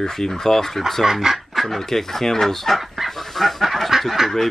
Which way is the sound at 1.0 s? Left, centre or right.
Centre.